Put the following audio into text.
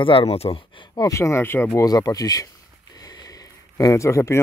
Za darmo to. Owszem, jak trzeba było zapłacić trochę pieniędzy.